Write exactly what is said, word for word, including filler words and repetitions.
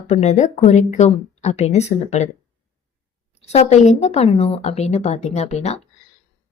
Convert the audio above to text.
அப்படின்றத குறைக்கும் அப்படின்னு சொல்லப்படுது. ஸோ அப்போ என்ன பண்ணணும் அப்படின்னு பார்த்தீங்க அப்படின்னா.